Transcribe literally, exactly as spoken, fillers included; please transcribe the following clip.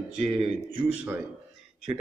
যে জুস হয় সেটা।